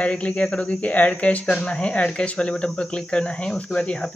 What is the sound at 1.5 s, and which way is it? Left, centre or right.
Speech, centre.